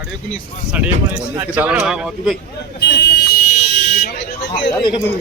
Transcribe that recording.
19.5.